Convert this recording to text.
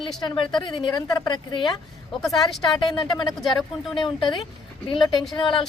List అని పెడతారు. ఇది నిరంతర ప్రక్రియ. ఒకసారి స్టార్ట్ అయిందంటే మనకు జరుపుకుంటూనే ఉంటుంది. దీనిలో టెన్షన్ పడాల్సిన.